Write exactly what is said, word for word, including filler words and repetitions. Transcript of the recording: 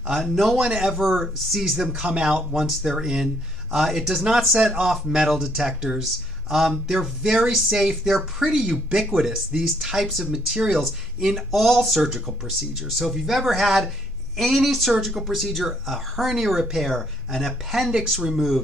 Uh, no one ever sees them come out once they're in. Uh, it does not set off metal detectors. Um, they're very safe. They're pretty ubiquitous, these types of materials, in all surgical procedures. So if you've ever had any surgical procedure, a hernia repair, an appendix removed,